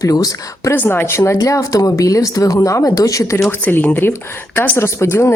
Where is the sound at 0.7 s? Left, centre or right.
Left.